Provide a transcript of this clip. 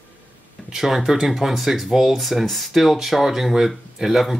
It's showing 13.6 volts and still charging with 11.